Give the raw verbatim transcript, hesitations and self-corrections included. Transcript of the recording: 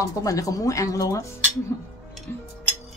Con của mình nó cũng muốn ăn luôn á.